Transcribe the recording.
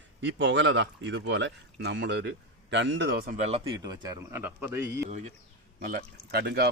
ഈ പുകലതാ ഇതുപോലെ നമ്മളൊരു 2 ദിവസം വെള്ളത്തിൽ ഇട്ട് വെച്ചായിരുന്നു കേട്ടോ. അപ്പോൾ ദേ ഈ നല്ല കടുങ്കാ.